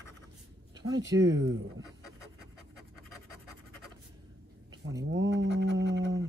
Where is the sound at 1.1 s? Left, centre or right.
Right.